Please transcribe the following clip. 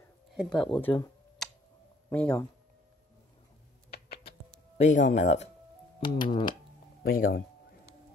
Headbutt will do. Where you going? Where you going, my love? Where you going?